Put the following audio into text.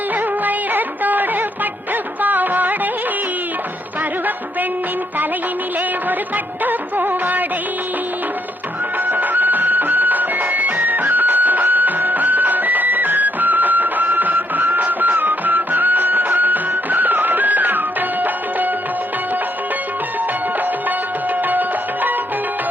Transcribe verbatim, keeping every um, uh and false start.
வைரத்தோடு பட்டு பாவாடை, பருவப் பெண்ணின் தலையினிலே ஒரு கட்டு பூவாடை.